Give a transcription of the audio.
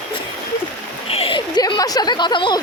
জেম্মার সাথে কথা বল।